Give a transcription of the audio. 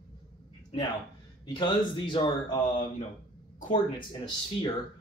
Now, because these are coordinates in a sphere,